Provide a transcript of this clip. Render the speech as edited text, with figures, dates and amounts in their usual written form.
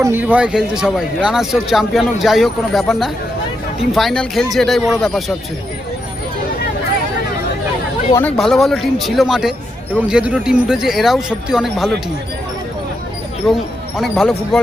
নির্ভয়ে খেলছে সবাই, রানার্স হোক, চ্যাম্পিয়ন হোক, যাই হোক, কোনো ব্যাপার না, টিম ফাইনাল খেলছে, এটাই বড় ব্যাপার সবচেয়ে। তো অনেক ভালো ভালো টিম ছিল মাঠে এবং যে দুটো টিম উঠেছে এরাও সত্যি অনেক ভালো টিম এবং অনেক ভালো ফুটবল।